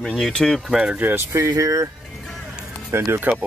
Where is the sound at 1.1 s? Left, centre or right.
Right.